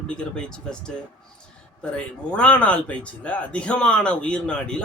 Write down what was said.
பிடிக்கிற பயிற்சி ஃபஸ்ட்டு. பிறகு மூணாம் நாள் பயிற்சியில் அதிகமான உயிர் நாடியில்.